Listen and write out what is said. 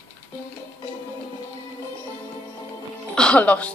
Oh, I lost.